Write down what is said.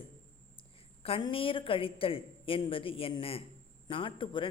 கண்ணீர் கழித்தல் என்பது என்ன? நாட்டுப்புற.